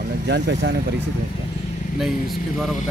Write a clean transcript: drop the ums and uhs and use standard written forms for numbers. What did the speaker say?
जान पहचान है, परिचित है उसका? नहीं, इसके द्वारा बताया।